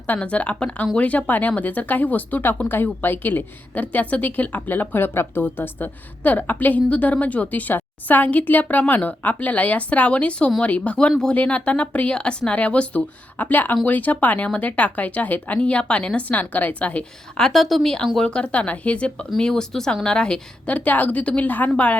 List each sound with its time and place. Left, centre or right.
0.1 s a woman's voice: left
6.2 s a woman's voice: left
17.4 s a woman's voice: centre
18.2 s a woman's voice: centre
19.4 s a woman's voice: centre